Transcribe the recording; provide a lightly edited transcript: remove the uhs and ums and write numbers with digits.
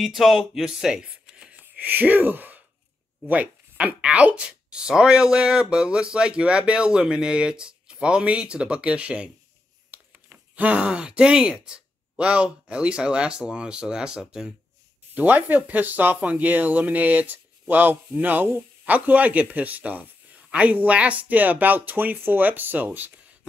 Ito, you're safe. Phew. Wait, I'm out? Sorry, Alaire, but it looks like you have been eliminated. Follow me to the Bucket of Shame. Ah, dang it. Well, at least I last long, so that's something. Do I feel pissed off on getting eliminated? Well, no. How could I get pissed off? I lasted about 24 episodes.